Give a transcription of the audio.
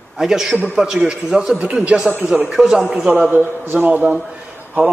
Agar shu bir parcha go'sht tuzalsa, butun jasad tuzaladi, ko'z ham tuzaladi zinodan, harom.